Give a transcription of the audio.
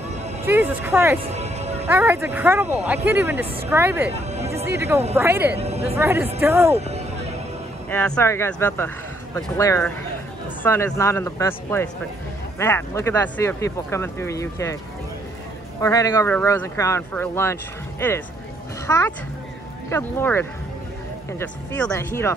Jesus Christ, that ride's incredible. I can't even describe it. You just need to go ride it. This ride is dope. Yeah, sorry guys about the glare. The sun is not in the best place, but man, look at that sea of people coming through the UK. We're heading over to Rose and Crown for lunch. It is hot. Good Lord. You can just feel that heat off.